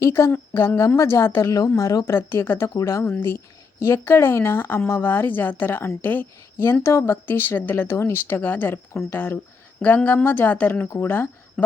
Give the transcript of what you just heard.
ఇక గంగమ్మ జాతరలో మరో ప్రత్యేకత కూడా ఉంది. ఎక్కడైనా అమ్మవారి జాతర అంటే ఎంతో భక్తి శ్రద్ధలతో నిష్టగా జరుపుకుంటారు. గంగమ్మ జాతరను కూడా.